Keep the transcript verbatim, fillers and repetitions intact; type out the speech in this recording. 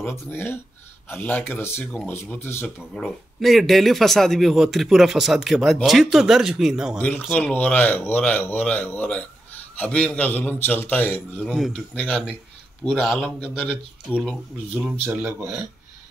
जरूरत नहीं है। अल्लाह की रस्सी को मजबूती से पकड़ो। नहीं, दिल्ली फसाद भी हो, त्रिपुरा फसाद के बाद जीत तो दर्ज हुई ना वहाँ। बिल्कुल हो रहा है, हो रहा है, हो रहा है, हो रहा है। अभी इनका जुल्म चलता है, जुल्म टिकने का नहीं। पूरे आलम के अंदर जुल्म जुल्म चलने को है।